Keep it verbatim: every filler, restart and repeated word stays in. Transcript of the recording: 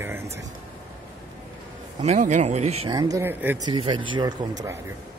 Ovviamente. A meno che non vuoi riscendere e ti rifai il giro al contrario.